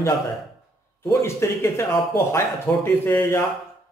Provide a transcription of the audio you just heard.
जाता है। तो वो इस तरीके से आपको हाई अथॉरिटी से या।